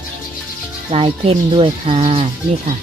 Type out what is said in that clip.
ลายเข้มด้วยค่ะ นี่ค่ะ